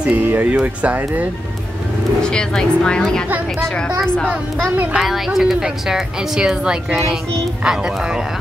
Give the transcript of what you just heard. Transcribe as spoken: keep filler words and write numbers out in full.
See, are you excited? She was like smiling at the picture of herself. I like took a picture and she was like grinning at the Oh, wow. photo.